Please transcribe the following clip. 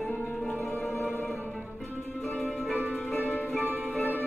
(no speech)